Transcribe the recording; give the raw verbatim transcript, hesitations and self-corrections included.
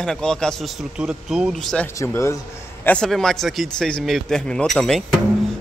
Colocar a sua estrutura tudo certinho, beleza? Essa V MAX aqui de seis e meio terminou também.